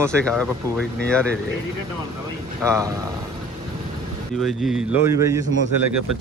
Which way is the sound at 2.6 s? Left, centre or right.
Centre.